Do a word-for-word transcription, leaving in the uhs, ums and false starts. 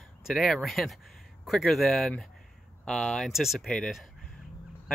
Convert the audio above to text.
Today I ran quicker than uh, anticipated.